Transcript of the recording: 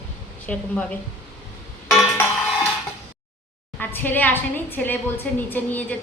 সেরকমভাবে। আর ছেলে আসেনি, ছেলে বলছে নিচে নিয়ে যেতে।